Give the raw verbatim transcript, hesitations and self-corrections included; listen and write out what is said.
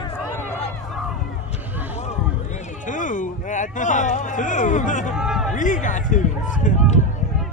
Two? Two? We got twos.